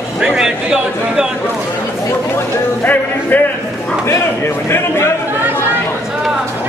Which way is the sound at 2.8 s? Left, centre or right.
Left.